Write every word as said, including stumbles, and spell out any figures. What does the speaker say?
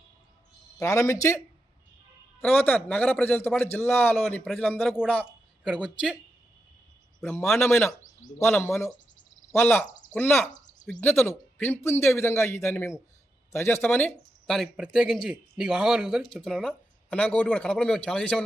ప్రారంభించి తర్వాత నగర ప్రజలతో పాటు జిల్లాలోని ప్రజలందరూ కూడా ఇక్కడికి వచ్చి బ్రహ్మాండమైన వాళ్ళ మనో వాళ్ళకున్న విఘ్నతలు పెంపొందే విధంగా ఈ దాన్ని మేము దయచేస్తామని దానికి ప్రత్యేకించి నీకు ఆహ్వానం చెప్తున్నాను. అన్నా, ఇంకొకటి కూడా కడపలో మేము చాలా చేసాము.